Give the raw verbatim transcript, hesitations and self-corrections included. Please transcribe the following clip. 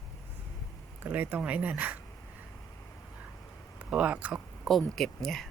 ก็เลยต้องไอ้นั่น เพราะว่าเขาก้มเก็บไง